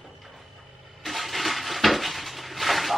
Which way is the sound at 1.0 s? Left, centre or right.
Centre.